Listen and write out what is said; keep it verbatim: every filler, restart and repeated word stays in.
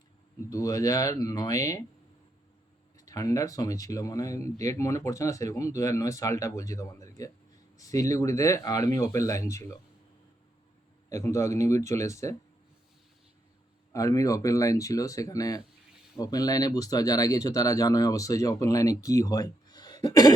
দু হাজার নয়ে ঠান্ডার সময় ছিল, মানে ডেট মনে পড়ছে না সেরকম, দু হাজার নয় সালটা বলছি তোমাদেরকে। শিলিগুড়িতে army open line ছিল, এখন তো অগ্নিবীর চলে এসছে। আর্মির ওপেন লাইন ছিল, সেখানে ওপেন লাইনে বুঝতে হয়, যারা গিয়েছো তারা জানোই অবশ্যই যে ওপেন লাইনে কী হয়।